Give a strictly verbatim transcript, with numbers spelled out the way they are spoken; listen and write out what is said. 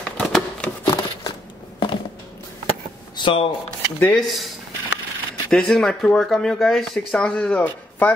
So this, this is my pre-workout meal, guys. Six ounces of five.